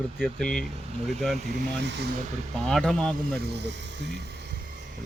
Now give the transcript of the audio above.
കൃത്യത്തിൽ മുഴുകാൻ തീരുമാനിക്കുന്നവർക്കൊരു പാഠമാകുന്ന രൂപത്തിൽ.